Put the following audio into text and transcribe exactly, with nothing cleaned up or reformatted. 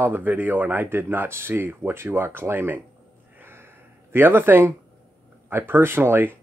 The video and I did not see what you are claiming. The other thing I personally